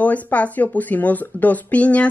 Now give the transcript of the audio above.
Espacio pusimos dos piñas.